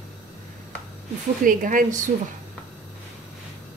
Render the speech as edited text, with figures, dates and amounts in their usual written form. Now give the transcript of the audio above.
Il faut que les graines s'ouvrent.